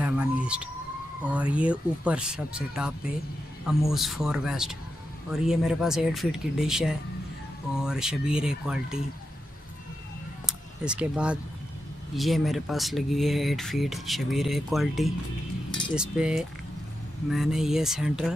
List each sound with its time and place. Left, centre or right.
0.0 s emergency vehicle: centre
1.3 s speech: centre
10.4 s a sound: centre
12.2 s speech: centre